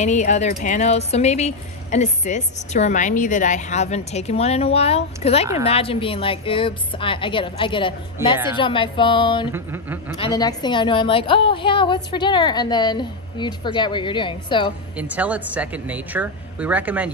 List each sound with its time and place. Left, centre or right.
0.0 s a woman's voice: left
9.5 s speech: centre
10.2 s a woman's voice: centre
15.0 s speech: centre